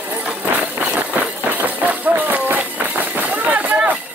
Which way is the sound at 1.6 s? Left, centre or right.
Right.